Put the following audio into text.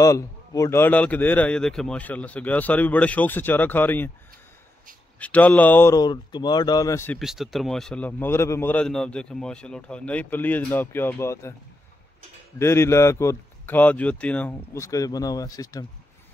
वो डाल डाल के दे रहा है। ये देखे माशाल्लाह से गाय सारी भी बड़े शौक से चारा खा रही हैं। स्टाला और कुमार डाल रहे हैं CP 77 माशाल्लाह। मगरब मगरा जनाब देखे माशाल्लाह उठा नई पल्ली है जनाब, क्या बात है। डेयरी लायक और खाद जो होती है ना उसका जो बना हुआ है सिस्टम।